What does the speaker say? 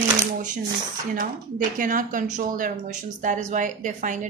Emotions, you know, they cannot control their emotions. That is why they find it